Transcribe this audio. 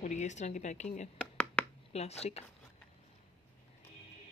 और ये इस तरह की पैकिंग है, प्लास्टिक।